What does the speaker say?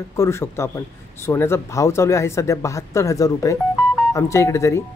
करू शकतो आपण. सोन्याचा भाव चालू आहे सध्या 72,000 रुपये आमच्या इकडे तरी.